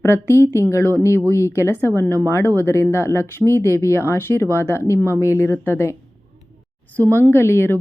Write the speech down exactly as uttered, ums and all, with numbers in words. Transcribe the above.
ಪ್ರತಿ ತಿಂಗಳು ನೀವು ಈ ಕೆಲಸವನ್ನು ಮಾಡುವುದರಿಂದ ಲಕ್ಷ್ಮೀ ದೇವಿಯ ಆಶೀರ್ವಾದ ನಿಮ್ಮ ಮೇಲಿರುತ್ತದೆ. ಸುಮಂಗಲಿಯರು.